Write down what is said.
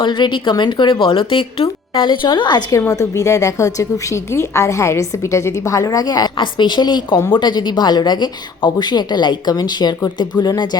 Already comment করে বলো তো একটু। তাহলে চলো আজকের মতো বিদায়, দেখা হচ্ছে খুব শিগগিরই। আর হ্যাঁ, রেসিপিটা যদি ভালো লাগে আর স্পেশালি এই কম্বোটা যদি ভালো লাগে, অবশ্যই একটা like comment share করতে ভুলো না।